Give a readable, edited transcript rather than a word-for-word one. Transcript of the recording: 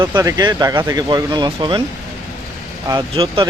তারিখে ঢাকা থেকে বরগুনা লঞ্চ পাবেন। আর জোর তারিখ।